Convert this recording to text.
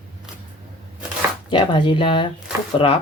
या भाजीला खूप राफ.